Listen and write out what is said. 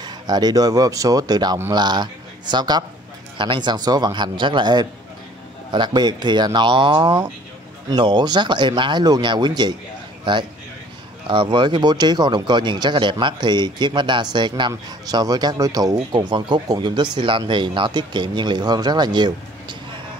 Đi đôi với hộp số tự động là 6 cấp, khả năng sang số vận hành rất là êm. Và đặc biệt thì nó nổ rất là êm ái luôn nha quý anh chị. Đấy. Với cái bố trí con động cơ nhìn rất là đẹp mắt thì chiếc Mazda CX-5 so với các đối thủ cùng phân khúc cùng dung tích xi lanh thì nó tiết kiệm nhiên liệu hơn rất là nhiều.